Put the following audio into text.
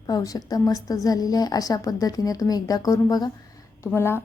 पाहू शकता मस्त झालेली आहे. अशा पद्धतीने तुम्ही एकदा करून बघा, तुम्हाला.